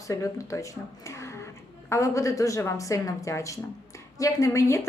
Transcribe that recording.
Абсолютно точно. Але буде дуже вам сильно вдячна. Як не мені,